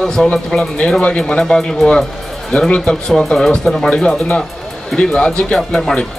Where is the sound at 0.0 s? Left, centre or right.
Centre.